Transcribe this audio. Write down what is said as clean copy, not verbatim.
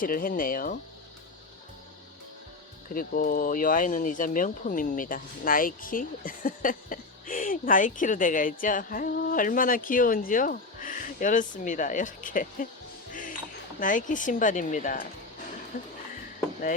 를 했네요. 그리고 이 아이는 이제 명품입니다. 나이키. 나이키로 돼가 있죠. 아유, 얼마나 귀여운지요. 이렇습니다. 이렇게 나이키 신발입니다.